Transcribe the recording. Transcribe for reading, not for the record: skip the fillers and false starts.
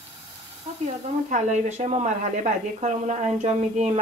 تا پیازامون طلایی بشه ما مرحله بعدی کارمون رو انجام می‌دیم.